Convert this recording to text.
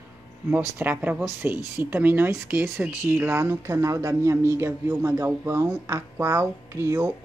mostrar para vocês. E também não esqueça de ir lá no canal da minha amiga Vilma Galvão, a qual criou